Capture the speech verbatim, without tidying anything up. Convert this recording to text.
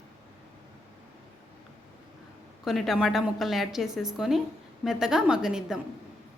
కొన్ని టమాటా ముక్కల్ని యాడ్ చేసేసుకొని మెత్తగా మగ్గనిద్దాం.